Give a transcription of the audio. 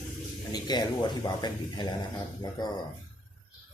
อันนี้แก้รั่วที่วาล์วแป้นบิดให้แล้วนะครับ แล้วก็